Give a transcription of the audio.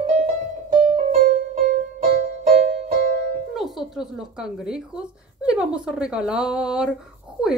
Nosotros los cangrejos le vamos a regalar.